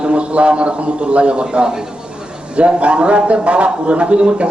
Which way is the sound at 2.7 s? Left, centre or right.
Right.